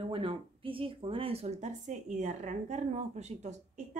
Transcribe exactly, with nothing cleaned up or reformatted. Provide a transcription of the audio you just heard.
Pero bueno, Piscis con ganas de soltarse y de arrancar nuevos proyectos. Está